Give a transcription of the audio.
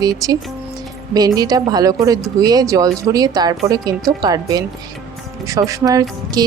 দিচ্ছি। ভেন্ডিটা ভালো করে ধুয়ে জল ঝরিয়ে তারপরে কিন্তু কাটবেন। সবসময়।